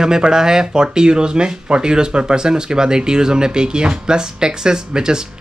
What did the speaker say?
हमें पड़ा है 40 यूरोज़ में, 40 यूरोज़ पर पर्सन। उसके बाद 80 यूरोज़ हमने पे किए plus taxes which is.